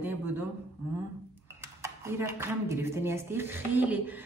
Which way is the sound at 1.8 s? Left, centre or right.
Centre.